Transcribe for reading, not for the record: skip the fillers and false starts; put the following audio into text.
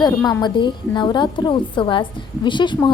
धर्मामध्ये नवरात्र उत्सवास विशेष महत्त्व.